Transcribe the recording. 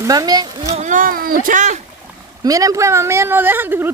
Van bien, no, no, mucha. Miren pues, mami, no dejan disfrutar.